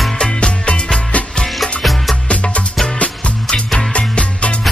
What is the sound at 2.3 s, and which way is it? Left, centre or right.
Music, left.